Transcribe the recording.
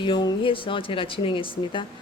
이용해서 제가 진행했습니다.